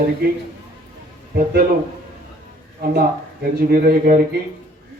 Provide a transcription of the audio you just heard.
గారికి, పెద్దలు అన్న గంజి వీరయ్య గారికి,